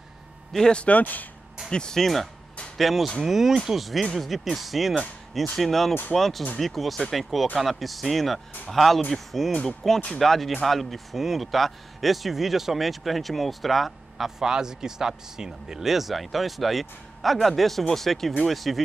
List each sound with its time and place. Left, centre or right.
0.7 s speech: left
0.9 s speech: left
1.7 s speech: centre
9.5 s speech: centre
10.1 s speech: centre